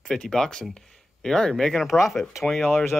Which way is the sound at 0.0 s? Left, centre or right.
Centre.